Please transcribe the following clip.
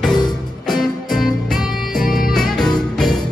(no speech)